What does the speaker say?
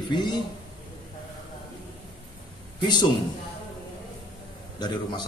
Visum dari rumah.